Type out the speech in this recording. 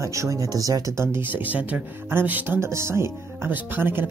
Showing a deserted Dundee city centre, and I was stunned at the sight. I was panicking.